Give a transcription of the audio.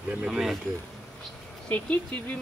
Les maîtres de la terre. C'est qui tu lui?